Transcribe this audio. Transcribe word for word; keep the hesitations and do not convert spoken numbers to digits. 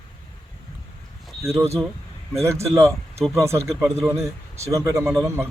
ఈరోజు మెదక్ జిల్లా తూప్రాన్ సర్కిల్ పరిధిలోని శివంపేట మండలం.